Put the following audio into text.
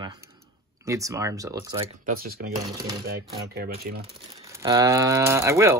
Needs some arms, it looks like. That's just going to go in the Chima bag. I don't care about Chima. I will.